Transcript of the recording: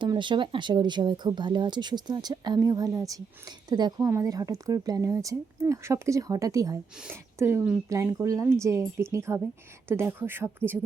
তোমরা সবাই? আশা করি সবাই খুব ভালো আছো, সুস্থ আছো, আমিও ভালো আছি। তো দেখো, আমাদের হঠাৎ করে প্ল্যান হয়েছে, সব কিছু হঠাৎই হয়। তো প্ল্যান করলাম যে পিকনিক হবে। তো দেখো সব কিছু।